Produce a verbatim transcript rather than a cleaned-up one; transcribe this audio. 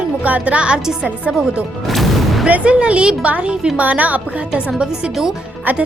ಮುಖಾಂತರ ಅರ್ಜಿ ಸಲ್ಲಿಸಬಹುದು. ಬ್ರೆಜಿಲ್ನಲ್ಲಿ ಭಾರೀ ವಿಮಾನ ಅಪಘಾತ ಸಂಭವಿಸಿದ್ದು, ಅದರ.